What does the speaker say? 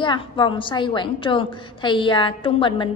Vòng xoay quảng trường thì trung bình mình.